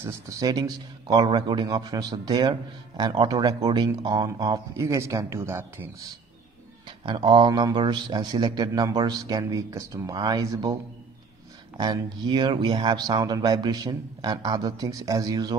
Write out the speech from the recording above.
This is the settings, call recording options are there, and auto recording on off. You guys can do that things. And all numbers and selected numbers can be customizable. And here we have sound and vibration and other things as usual.